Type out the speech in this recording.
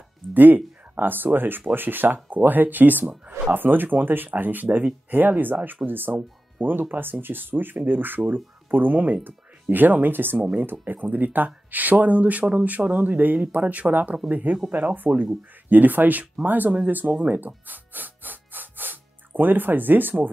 D. A sua resposta está corretíssima. Afinal de contas, a gente deve realizar a exposição quando o paciente suspender o choro por um momento. E geralmente esse momento é quando ele está chorando, chorando, chorando, e daí ele para de chorar para poder recuperar o fôlego. E ele faz mais ou menos esse movimento. Quando ele faz esse movimento,